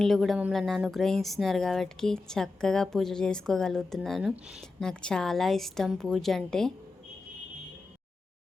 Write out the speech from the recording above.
కూడా మమ్మల్ని అనుగ్రహిస్తున్నారు కాబట్టి చక్కగా పూజ చేసుకోగలుగుతున్నాను. నాకు చాలా ఇష్టం పూజ అంటే.